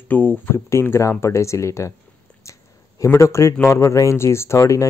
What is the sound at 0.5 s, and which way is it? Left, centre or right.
Speech, left.